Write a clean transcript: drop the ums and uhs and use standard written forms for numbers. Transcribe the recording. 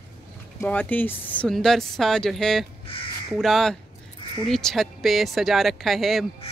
बहुत ही सुंदर सा जो है पूरी छत पे सजा रखा है।